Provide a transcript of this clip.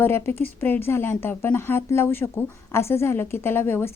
बऱ्यापैकी स्प्रेड झाल्यानंतर आपण हात लावू शकू असं झालं की त्याला व्यवस्थित.